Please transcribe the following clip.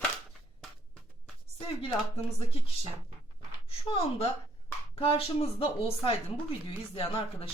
Sevgili aklımızdaki kişi, şu anda karşımızda olsaydın, bu videoyu izleyen arkadaş.